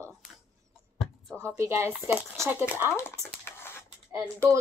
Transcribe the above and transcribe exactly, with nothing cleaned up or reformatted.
So hope you guys get to check it out and go.